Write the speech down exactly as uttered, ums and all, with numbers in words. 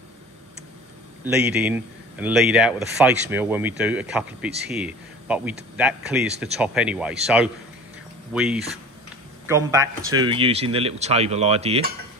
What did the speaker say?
Lead in and lead out with a face mill when we do a couple of bits here, but we that clears the top anyway. So we've gone back to using the little table idea.